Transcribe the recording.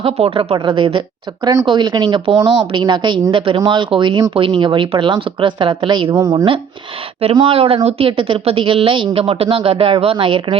போற்றப்படுறது இது. சுக்கிரன் கோவிலுக்கு நீங்கள் போகணும் அப்படின்னாக்கா இந்த பெருமாள் கோவிலையும் போய் நீங்கள் வழிபடலாம். சுக்கிரஸ்தலத்தில் இதுவும் ஒன்று. பெருமாளோட 108 திருப்பதிகளில் இங்கே மட்டும்தான் கருடாழ்வார். நான் ஏற்கனவே